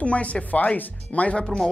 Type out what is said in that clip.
Mais você faz, mais vai para uma